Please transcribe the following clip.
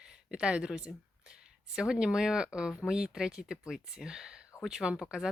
Вітаю, друзі! Сьогодні ми в моїй третій теплиці. Хочу вам показати.